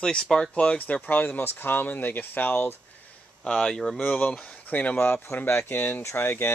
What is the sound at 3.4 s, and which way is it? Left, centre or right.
Speech, left.